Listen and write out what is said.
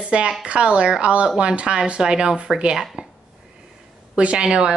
That color all at one time so I don't forget, which I know I